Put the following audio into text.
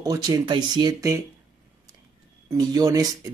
87 millones.